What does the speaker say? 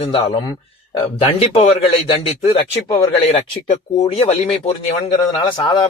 இருந்தாலும் தண்டிப்பவர்களை தண்டித்து ரட்சிப்பவர்களை ரட்சிக்கக்கூடிய வலிமை பொருந்தியவன்கிறதுனால சாதாரண.